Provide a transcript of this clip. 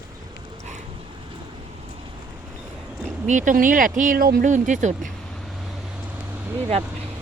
มีตรงนี้แหละที่ร่มรื่นที่สุด ที่แบบ